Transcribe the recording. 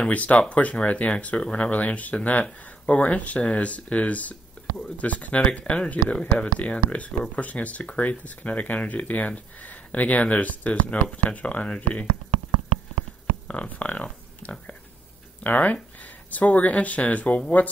We stop pushing right at the end because we're not really interested in that. What we're interested in is this kinetic energy that we have at the end. Basically, we're pushing this to create this kinetic energy at the end. And again, there's no potential energy final. Okay. All right. So what we're interested in is, well,